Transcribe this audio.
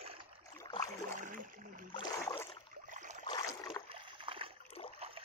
Pegar lá em cima dele.